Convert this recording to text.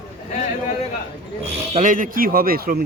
তাহলে এদের কি হবে শ্রমিক?